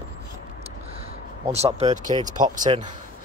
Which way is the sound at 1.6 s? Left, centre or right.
Right.